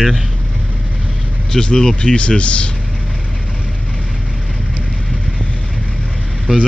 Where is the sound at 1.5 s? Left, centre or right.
Left.